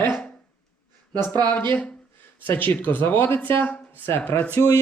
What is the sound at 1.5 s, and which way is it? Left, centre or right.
Speech, left.